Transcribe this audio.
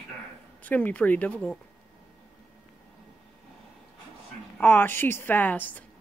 It's gonna be pretty difficult. Aw, she's fast.